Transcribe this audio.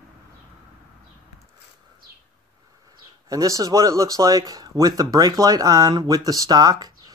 And this is what it looks like with the brake light on with the stock.